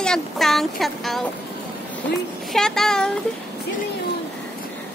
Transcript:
Agtang, shout out. Shout out! Sino yun?